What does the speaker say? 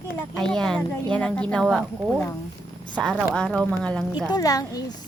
Ayan, yan ang ginawa ko sa araw-araw, mga langga. Ito lang is